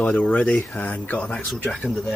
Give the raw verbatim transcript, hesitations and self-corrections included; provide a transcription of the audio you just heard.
Already and got an axle jack under there.